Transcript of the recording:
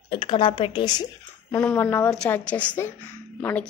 ఇక్కడ పెట్టేసి మనం 1 అవర్ ఛార్జ్ చేస్తే మనకి.